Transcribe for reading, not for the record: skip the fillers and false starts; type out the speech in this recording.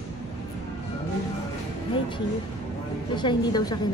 Hi, Chief. Kasi siya, hindi daw siya.